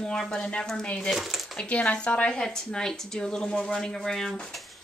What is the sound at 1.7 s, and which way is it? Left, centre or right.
Speech, left.